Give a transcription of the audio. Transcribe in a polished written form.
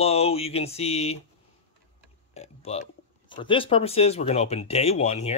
You can see, but for this purposes, we're going to open day one here.